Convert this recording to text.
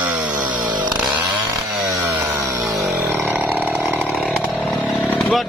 Dua.